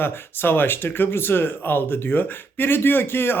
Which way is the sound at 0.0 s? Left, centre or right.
Left.